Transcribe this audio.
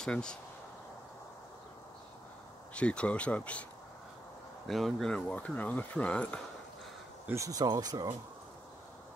See close-ups. Now I'm going to walk around the front. This is also